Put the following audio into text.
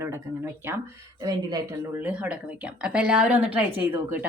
അവിടെയൊക്കെ ഇങ്ങനെ വെക്കാം. വെന്റിലേറ്ററിൻ്റെ ഉള്ളിൽ അവിടെയൊക്കെ വെക്കാം. അപ്പോൾ എല്ലാവരും ഒന്ന് ട്രൈ ചെയ്ത് നോക്ക് കേട്ടോ.